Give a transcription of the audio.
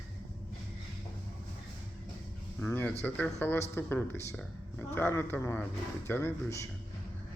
Ні, це ти в холосту крутишся. Натягнуто має бути, тяни дужче.